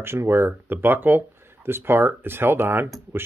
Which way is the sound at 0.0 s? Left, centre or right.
Right.